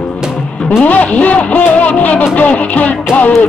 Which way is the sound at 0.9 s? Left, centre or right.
Left.